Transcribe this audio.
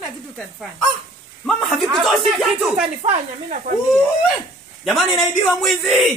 Kitu utanifanya. Ah, mama, havikutoshi Hakuna kitu viatu. utanifanya, mimi nakwambia. Uwe! Jamani, naibiwa mwizi.